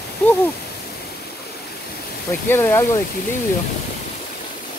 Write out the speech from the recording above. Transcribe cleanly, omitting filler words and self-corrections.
Requiere algo de equilibrio.